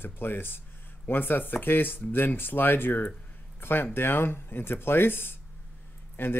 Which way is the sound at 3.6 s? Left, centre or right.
Left.